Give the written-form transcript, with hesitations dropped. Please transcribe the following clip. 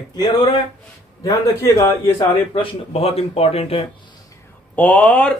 Clear हो रहा है? ध्यान रखिएगा, ये सारे प्रश्न बहुत इंपॉर्टेंट हैं। और